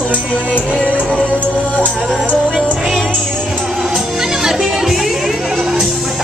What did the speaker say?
I will go and bring you.